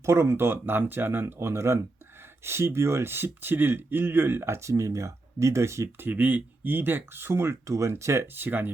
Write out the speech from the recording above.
보름도 남지 않은 오늘은 12월 17일 일요일 아침이며 리더십 TV 222번째 시간입니다.